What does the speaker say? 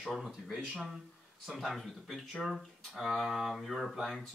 Short motivation, sometimes with a picture. You're applying.